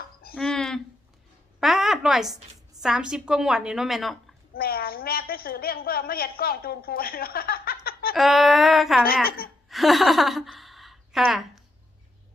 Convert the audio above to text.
อืม ป้าด130กว่างวดนี่เนาะแม่เนาะ แม่นแม่ไปซื้อเลี้ยงเบอร์มาเฮ็ดกล้องจูนพูน เออ ค่ะแม่ ค่ะ